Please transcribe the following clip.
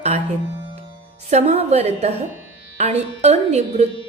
आहेत. समावर्त आणि अनिवृत्त.